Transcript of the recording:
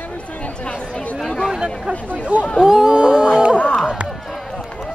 すごい、なんか賢い。おお。